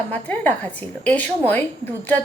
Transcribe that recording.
তাপমাত্রায় রাখা ছিল। এ সময় দুধটা।